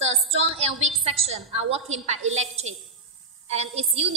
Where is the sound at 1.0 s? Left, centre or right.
Centre.